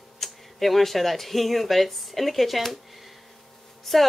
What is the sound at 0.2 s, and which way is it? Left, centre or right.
Speech, centre.